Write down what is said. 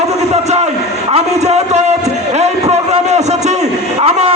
সহযোগিতা চাই। আমি যেহেতু এই প্রোগ্রামে এসেছি, আমার।